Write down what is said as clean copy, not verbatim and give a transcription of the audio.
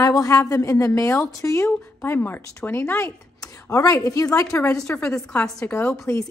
I will have them in the mail to you by March 29th. All right, if you'd like to register for this class to go, please